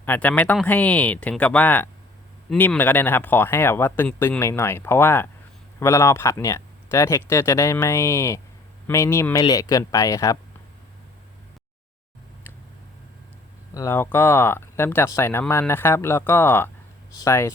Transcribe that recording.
อาจจะไม่ต้องให้ถึงกับว่า นิ่มเลยก็ได้นะครับ ขอให้แบบว่าตึงๆหน่อยๆ เพราะว่า เวลาเราผัดเนี่ยจะได้ texture จะได้ไม่นิ่มไม่เละเกินไปครับ เราก็เริ่มจากใส่น้ำมันนะครับ แล้วก็ใส่